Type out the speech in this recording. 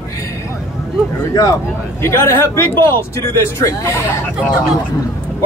Here we go. You gotta have big balls to do this trick.